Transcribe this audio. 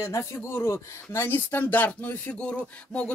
На фигуру, на нестандартную фигуру могут.